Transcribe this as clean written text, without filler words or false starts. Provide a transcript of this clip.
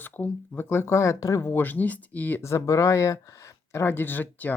Викликає тривожність і забирає радість життя.